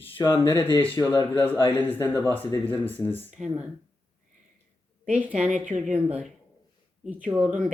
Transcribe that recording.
Şu an nerede yaşıyorlar? Biraz ailenizden de bahsedebilir misiniz? Tamam. 5 tane çocuğum var. İki oğlum.